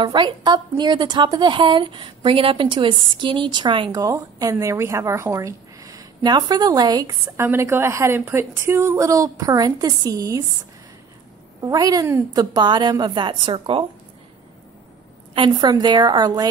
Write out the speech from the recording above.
Right up near the top of the head, bring it up into a skinny triangle, and there we have our horn. Now for the legs, I'm going to go ahead and put two little parentheses right in the bottom of that circle. And from there, our